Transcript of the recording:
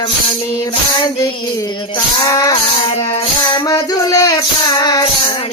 Money બાંધી કીર્તાર, રામ ઝૂલે.